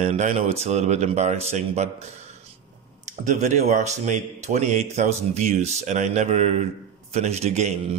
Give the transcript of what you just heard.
And I know it's a little bit embarrassing, but the video actually made 28,000 views and I never finished the game.